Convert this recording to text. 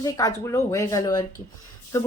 সেই কাজগুলো হয়ে গেল আর কি। তো।